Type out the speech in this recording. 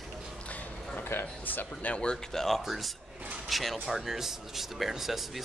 Okay, a separate network that offers channel partners just the bare necessities.